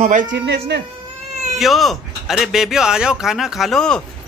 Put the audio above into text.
Mobile छीन लिया इसने। यो अरे बेबी आ जाओ, खाना खा लो।